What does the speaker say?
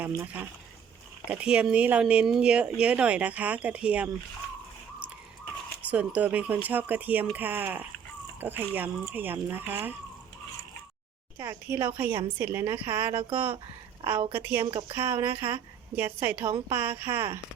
ำนะคะ กระเทียมนี้เราเน้นเยอะเยอะหน่อยนะคะ กระเทียม ส่วนตัวเป็นคนชอบกระเทียมค่ะ ก็ขยำขยำนะคะ จากที่เราขยำเสร็จแล้วนะคะ แล้วก็เอากระเทียมกับข้าวนะคะ ยัดใส่ท้องปลาค่ะ